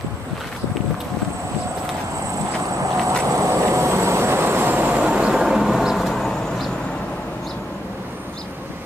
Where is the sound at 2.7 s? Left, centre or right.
Right.